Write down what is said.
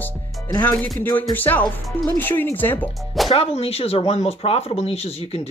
And how you can do it yourself. Let me show you an example. Travel niches are one of the most profitable niches you can do.